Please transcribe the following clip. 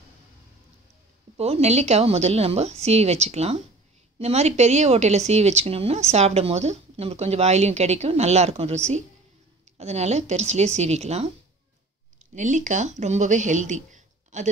இப்போது நெல்லிக்காவை முதல்ல நம்ம சீவி வச்சுக்கலாம். இந்த மாதிரி பெரிய ஓட்டையில் சீவி வச்சுக்கணும்னா சாப்பிடும் போது நம்மளுக்கு கொஞ்சம் வாயிலையும் கிடைக்கும், நல்லாயிருக்கும் ருசி. அதனால் பெருசுலேயே சீவிக்கலாம். நெல்லிக்காய் ரொம்பவே ஹெல்தி.